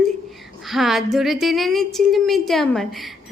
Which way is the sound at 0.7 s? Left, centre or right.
Centre.